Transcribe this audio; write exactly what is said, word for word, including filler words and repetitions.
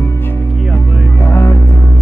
Aqui, Aveiro.